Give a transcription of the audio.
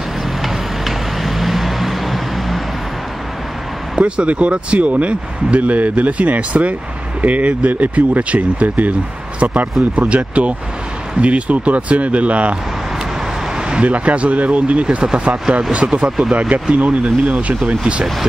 Questa decorazione delle finestre è più recente, fa parte del progetto di ristrutturazione della Casa delle Rondini che è stato fatto da Gattinoni nel 1927.